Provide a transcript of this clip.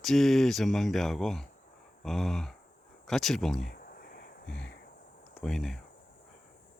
찌 전망대하고 가칠봉이 보이네요.